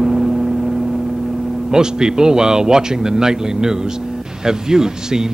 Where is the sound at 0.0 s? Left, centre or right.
Centre.